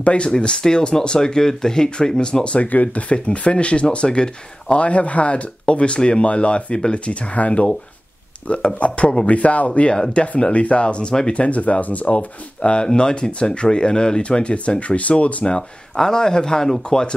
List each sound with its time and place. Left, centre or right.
0.0 s speech: left
11.3 s speech: left
15.4 s speech: centre